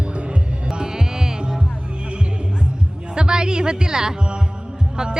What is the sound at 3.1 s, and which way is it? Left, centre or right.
Speech, right.